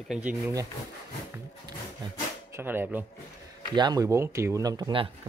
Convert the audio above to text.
Cân zin luôn nha. Rất là đẹp luôn. Giá 14 triệu 500 ngàn.